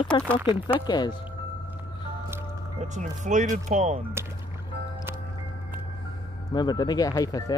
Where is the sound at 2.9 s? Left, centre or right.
Right.